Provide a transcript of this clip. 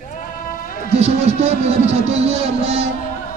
যে সমস্ত মেধাবী ছাত্রদের আমরা।